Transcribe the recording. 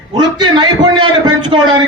వృత్తి నైపుణ్యాన్ని పెంచుకోవడానికి.